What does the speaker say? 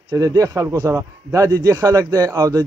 چې د دې خلکو سره دا د دې خلک دی او د.